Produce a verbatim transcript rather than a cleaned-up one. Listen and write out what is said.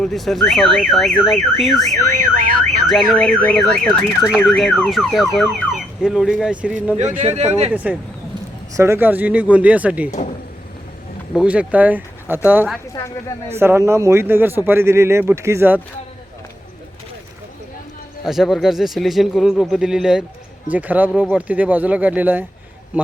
वरती सरचे स्वागत. आज दिनांक तीस जानेवारी दोन हजार पंचवीसचं लोडिंग आहे. बघू शकतो आपण, हे लोडिंग आहे श्री नंदकिशोर पर्वते साहेब, सडक अर्जुनी गोंदियासाठी. बघू शकताय, आता सरांना मोहितनगर सुपारी दिलेली आहे. बुटकी जात अशा प्रकारचे सिलेक्शन करून रोपं दिलेले आहेत. जे खराब रोप वाटते ते बाजूला काढलेलं आहे.